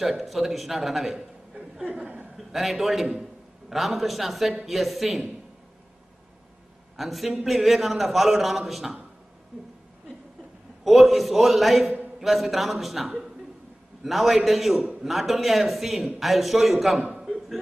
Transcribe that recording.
Shirt so that you should not run away. Then I told him, Ramakrishna said he has seen. And simply Vivekananda followed Ramakrishna. His whole life he was with Ramakrishna. Now I tell you, not only I have seen, I will show you, come.